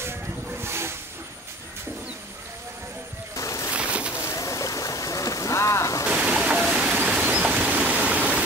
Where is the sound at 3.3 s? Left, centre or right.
Left.